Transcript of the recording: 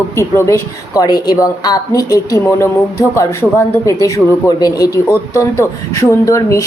শক্তি প্রবেশ করে এবং আপনি একটি মনোমুগ্ধকর সুগন্ধ পেতে শুরু করবেন। এটি অত্যন্ত সুন্দর।